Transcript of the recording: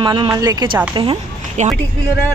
सामान वामान लेके जाते हैं। यहाँ ठीक फील हो रहा है।